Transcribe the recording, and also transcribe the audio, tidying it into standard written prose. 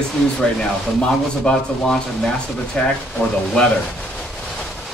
News right now. The Mongols about to launch a massive attack or the weather.